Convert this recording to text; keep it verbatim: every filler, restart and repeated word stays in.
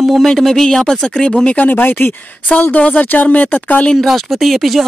Movement में भी यहाँ पर सक्रिय भूमिका निभाई थी। साल दो हज़ार चार में तत्कालीन राष्ट्रपति A P J.